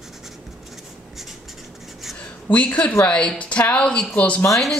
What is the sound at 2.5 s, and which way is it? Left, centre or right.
Speech, left.